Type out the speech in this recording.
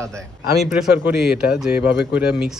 দেয়। আমি প্রেফার করি এটা যে এভাবে করে মিক্স।